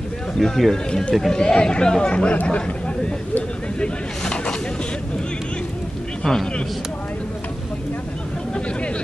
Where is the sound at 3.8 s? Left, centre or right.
Left.